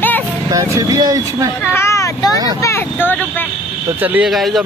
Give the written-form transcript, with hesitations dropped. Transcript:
पैसे भी है इसमें? हाँ, 2 रुपए, 2 रुपए। तो चलिए गाइस।